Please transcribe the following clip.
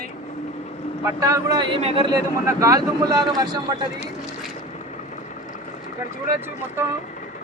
పట్టాలు కూడా ఏం ఎగరలేదు. మొన్న గాలి దుమ్ములాగా వర్షం పడ్డది. ఇక్కడ చూడొచ్చు మొత్తం.